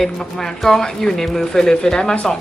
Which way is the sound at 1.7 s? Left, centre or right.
Left.